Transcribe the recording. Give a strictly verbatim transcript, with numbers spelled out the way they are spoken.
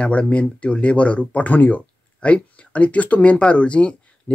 यहाँबाट मेन त्यो लेबरहरू पठाउने हो है। अनि त्यस्तो मेन पावरहरू चाहिँ।